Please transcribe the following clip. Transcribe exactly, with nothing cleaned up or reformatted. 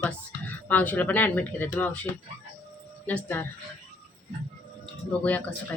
बस. मावशीला पण ॲडमिट केलं, तर मावशी नसणार. बघूया कसं काय.